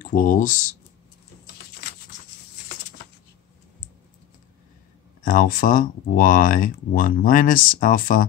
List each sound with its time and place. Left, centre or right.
0.1 s speech: left
5.2 s speech: left